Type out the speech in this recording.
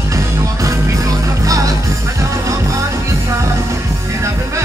No man we don't no cause, I know one man we cause. In the